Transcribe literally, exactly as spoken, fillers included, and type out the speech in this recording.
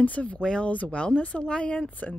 Prince of Wales Wellness Alliance and